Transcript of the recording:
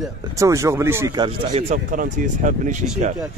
Toujours Bni Cikar, taḥiyya tameqqrant i ṣḥab Bni Cikar.